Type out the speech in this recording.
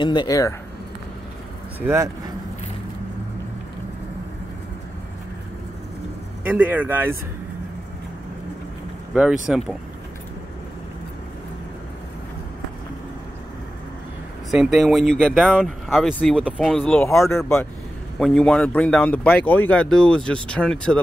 In the air. See that? In the air, guys. Very simple. Same thing when you get down. Obviously with the phone is a little harder, but when you want to bring down the bike, all you got to do is just turn it to the